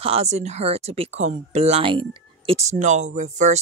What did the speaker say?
Causing her to become blind. It's now reversible.